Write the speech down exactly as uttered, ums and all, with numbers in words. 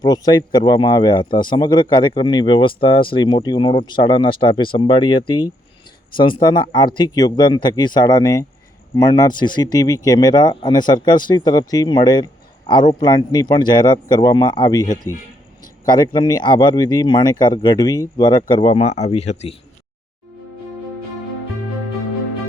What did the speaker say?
પ્રોત્સાહિત કરવામાં આવ્યા હતા. સમગ્ર કાર્યક્રમની વ્યવસ્થા શ્રી મોટી ઉનડોઠ શાળાના સ્ટાફે સંભાળી હતી. સંસ્થાના આર્થિક યોગદાન થકી શાળાને મળનાર સીસીટીવી કેમેરા અને સરકારશ્રી તરફથી મળેલ આરો પ્લાન્ટની પણ જાહેરાત કરવામાં આવી હતી. કાર્યક્રમની આભાર વિધિ માણેકાર ગઢવી દ્વારા કરવામાં આવી હતી.